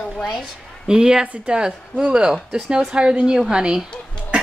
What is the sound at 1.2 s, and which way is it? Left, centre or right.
A woman's voice, right.